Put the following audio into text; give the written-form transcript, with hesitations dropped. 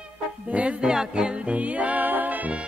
Desde aquel día.